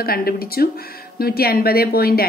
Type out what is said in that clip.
കണ്ടുപിടിച്ചു. 150.